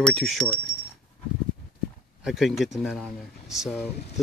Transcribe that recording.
They were too short. I couldn't get the net on there. So